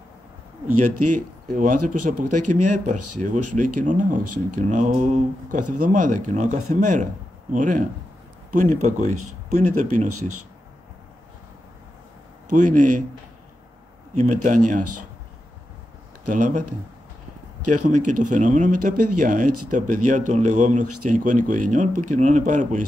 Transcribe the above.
Γιατί ο άνθρωπος αποκτά και μια έπαρση. Εγώ σου λέει κοινωνάω, κοινωνάω κάθε εβδομάδα, κοινωνάω κάθε μέρα. Ωραία. Πού είναι η υπακοή σου, πού είναι η ταπείνωσή σου, πού είναι η μετάνοιά σου; Καταλάβατε; Και έχουμε και το φαινόμενο με τα παιδιά, έτσι, τα παιδιά των λεγόμενων χριστιανικών οικογενειών που κοινωνάνε πάρα πολύ.